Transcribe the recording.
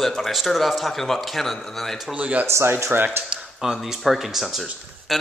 But I started off talking about Canon, and then I totally got sidetracked on these parking sensors.